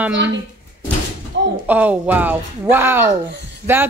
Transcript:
Oh, wow. Wow. That's